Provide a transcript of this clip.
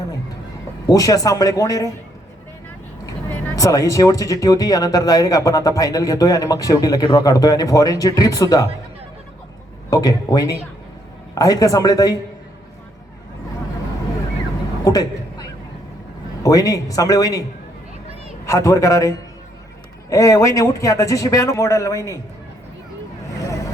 उषा सांबळे कोण आहे रे? चला, ही शेवटची चिठ्ठी होती. यानंतर डायरेक्ट आपण आता फायनल घेतोय आणि मग शेवटी लकी ड्रॉ काढतोय आणि फॉरेनची ट्रिप सुद्धा. ओके, वहिनी आहेत का? सांबळे ताई कुठे आहेत? वहिनी, सांबळे वहिनी, हात वर करा रे. ए वहिनी, उठ की आता. जेसीबी आणू मॉडेल वहिनी.